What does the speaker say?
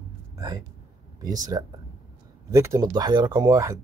اهي بيسرق. Victim الضحية رقم 1.